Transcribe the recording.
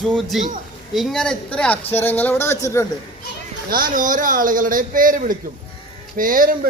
G. ഇങ്ങനെ ഇത്ര അക്ഷരങ്ങൾ ഇവിടെ വെച്ചിട്ടുണ്ട്. ഞാൻ ഓരോ ആളുകളുടെയും പേര് വിളിക്കും. പേരും.